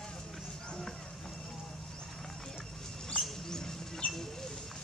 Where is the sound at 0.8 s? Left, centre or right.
Centre.